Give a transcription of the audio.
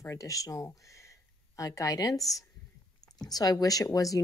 For additional guidance. So I wish it was